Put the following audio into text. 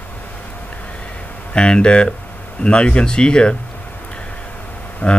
And now you can see here.